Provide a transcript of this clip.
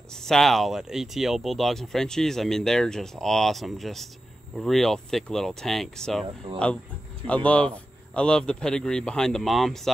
Sal at ATL Bulldogs and Frenchies. I mean, they're just awesome, just real thick little tank. So yeah, I love the pedigree behind the mom side.